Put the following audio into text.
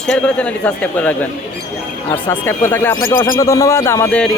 Share করে চ্যানেলটি subscribe করে রাখবেন। আর সাবস্ক্রাইব করে থাকলে আপনাকে অসংখ্য ধন্যবাদ। আমাদের।